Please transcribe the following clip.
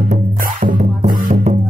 (no speech)